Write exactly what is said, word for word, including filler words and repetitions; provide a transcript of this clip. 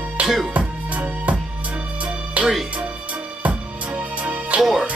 Two, three, four.